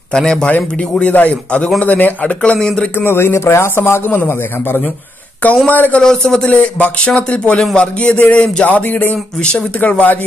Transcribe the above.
തന്നെ ഭയം പിടികൂടിയതായും അതുകൊണ്ട് തന്നെ അടുക്കള നിയന്ത്രിക്കുന്നത് ഇനി പ്രയാസമാകുമെന്നും അദ്ദേഹം പറഞ്ഞു. കൗമാര കലോത്സവത്തിലെ ഭക്ഷണത്തിൽ പോലും വർഗീയതയുടെയും ജാതിയുടെയും വിഷവിത്തുകൾ വാരി